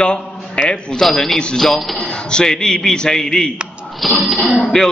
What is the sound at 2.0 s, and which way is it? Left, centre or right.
A man's voice, centre.